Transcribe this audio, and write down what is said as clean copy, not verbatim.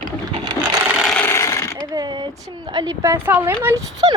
Evet, şimdi Ali ben sallayayım. Ali tutsana.